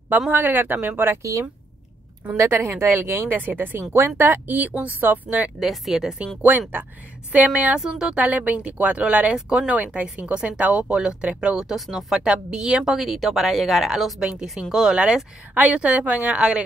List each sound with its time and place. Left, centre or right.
0.3 s speech: right
2.3 s speech: right
3.3 s speech: right
5.6 s speech: centre
7.4 s speech: centre
8.2 s speech: right